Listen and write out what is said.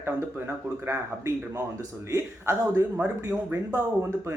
வந்து பார்த்தீங்கன்னா கொடுக்குறேன் அப்படின்ற மாதிரி வந்து சொல்லி, அதாவது மறுபடியும் வெண்பாவை வந்து.